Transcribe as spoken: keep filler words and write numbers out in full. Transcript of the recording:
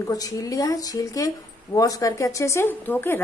इनको छील लिया है, छील के वॉश करके अच्छे से धो के।